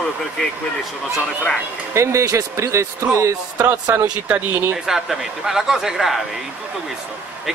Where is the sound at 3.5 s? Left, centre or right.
Right.